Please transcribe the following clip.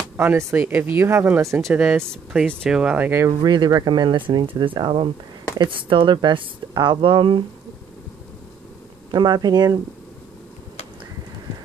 Honestly, if you haven't listened to this, please do. Like, I really recommend listening to this album. It's still their best album, in my opinion.